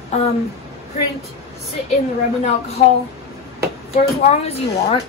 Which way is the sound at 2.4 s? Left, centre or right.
Left.